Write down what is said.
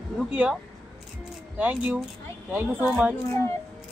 Look here. Thank you. Thank you so much.